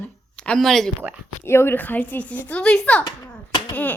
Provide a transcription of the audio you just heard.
안 말해줄 거야. 여기를 갈 수 있을 수도 있어.